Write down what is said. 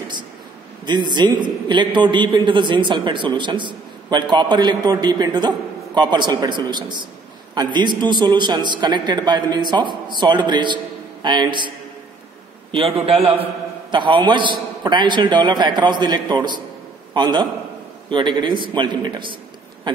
This zinc electrode deep into the zinc sulfate solutions, while copper electrode deep into the copper sulfate solutions. And these two solutions connected by the means of salt bridge, and you have to develop the how much potential developed across the electrodes on the you are taking multimeters. And